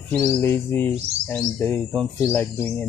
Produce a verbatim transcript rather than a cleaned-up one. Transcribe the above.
Feel lazy and they don't feel like doing.